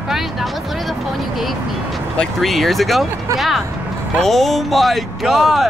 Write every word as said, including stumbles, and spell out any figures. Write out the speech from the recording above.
Brian, that was literally the phone you gave me. Like three years ago? Yeah. Oh my God.